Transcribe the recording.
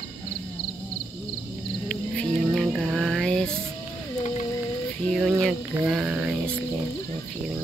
View-nya guys, view-nya guys, lihat nih view-nya.